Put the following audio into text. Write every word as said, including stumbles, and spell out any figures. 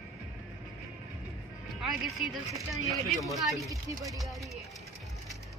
आगे सीधा से चलिए। देखो गाड़ी कितनी बड़ी गाड़ी है।